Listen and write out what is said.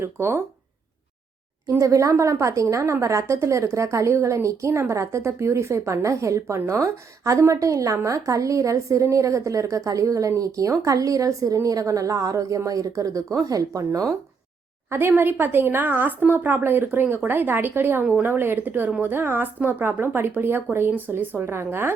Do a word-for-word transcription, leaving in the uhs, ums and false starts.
இருக்கும். இந்த விளாம்பழம் பார்த்தீங்கன்னா நம்ம ரத்தத்தில் இருக்கிற கழிவுகளை நீக்கி நம்ம ரத்தத்தை பியூரிஃபை பண்ண ஹெல்ப் பண்ணும். அது மட்டும் இல்லாமல் கல்லீரல் சிறுநீரகத்தில் இருக்க கழிவுகளை நீக்கியும் கல்லீரல் சிறுநீரகம் நல்லா ஆரோக்கியமாக இருக்கிறதுக்கும் ஹெல்ப் பண்ணும். அதே மாதிரி பார்த்தீங்கன்னா ஆஸ்துமா ப்ராப்ளம் இருக்கிறவங்க கூட இதை அடிக்கடி அவங்க உணவில் எடுத்துகிட்டு வரும்போது ஆஸ்துமா ப்ராப்ளம் படிப்படியாக குறையும்னு சொல்லி சொல்கிறாங்க.